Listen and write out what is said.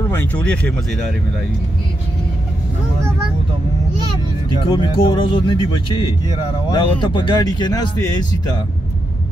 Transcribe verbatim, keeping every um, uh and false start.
باندې چولې ښې مزیدارې ملاوي. ټیکو میکو ورځو نه دي بچي، دا ورته په ګاډي کې ناست دی ایسي ته.